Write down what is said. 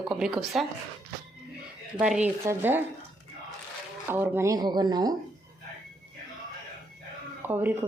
ಕೊಬ್ಬರಿ ಕುಬ್ಸ. ಬರ್ರಿ, ಸದ್ದ ಅವ್ರ ಮನೆಗೆ ಹೋಗೋಣ ನಾವು. ಕೊಬ್ಬರಿ.